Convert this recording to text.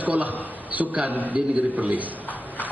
Sekolah sukan di negeri Perlis.